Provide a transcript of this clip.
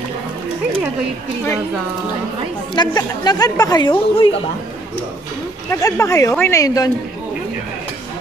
はい、ではごゆっくりどうぞ。はい。 Nag-add ba kayo? Uy. Nag-add ba kayo? Okay na yun doon.